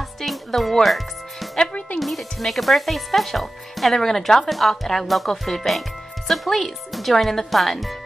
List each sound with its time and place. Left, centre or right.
0.2 s music: centre
1.7 s music: left
2.0 s speech: centre